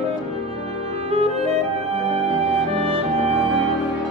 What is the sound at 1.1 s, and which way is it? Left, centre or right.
Clarinet, centre.